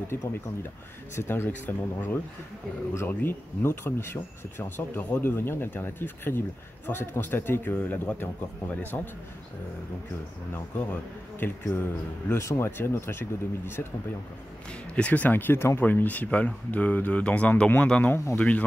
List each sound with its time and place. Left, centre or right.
0.1 s speech: left
3.6 s speech: left
10.9 s speech: left
12.4 s speech: left
14.7 s speech: centre; by 15.8 s left
15.8 s speech: left
17.8 s speech: centre
18.1 s speech: left